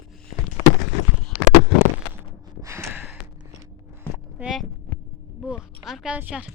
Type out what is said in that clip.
Ve bu arkadaşlar.